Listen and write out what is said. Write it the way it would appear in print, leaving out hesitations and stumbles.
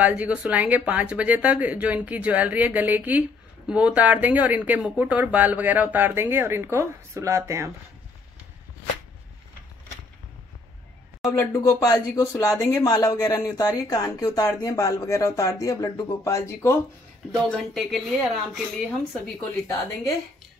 गोपाल जी को सुलाएंगे 5 बजे तक। जो इनकी ज्वेलरी है गले की वो उतार देंगे और इनके मुकुट और बाल वगैरह उतार देंगे और इनको सुलाते हैं। अब लड्डू गोपाल जी को सुला देंगे। माला वगैरह नहीं उतारी, कान के उतार दिए, बाल वगैरह उतार दिए। अब लड्डू गोपाल जी को 2 घंटे के लिए आराम के लिए हम सभी को लिटा देंगे।